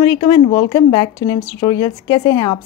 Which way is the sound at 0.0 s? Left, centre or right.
Centre.